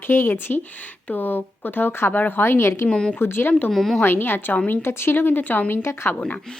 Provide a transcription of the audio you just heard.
খেয়ে গেছি, তো কোথাও খাবার হয়নি আর কি। মোমো খুঁজছিলাম, তো মোমো হয়নি। আর চাউমিনটা ছিল, কিন্তু চাউমিনটা খাবো না।